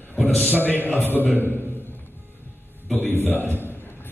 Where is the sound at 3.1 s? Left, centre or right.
Left.